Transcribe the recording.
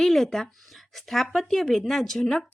લેતા સ્થાપત્ય વેદના જનક.